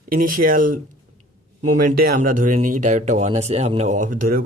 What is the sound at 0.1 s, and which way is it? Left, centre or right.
Speech, right.